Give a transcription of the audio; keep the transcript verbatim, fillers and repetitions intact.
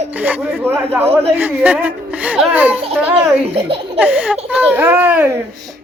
এক্ষুনি ঘোড়া যাবো দেখবি, হ্যাঁ? এই, এই, এই।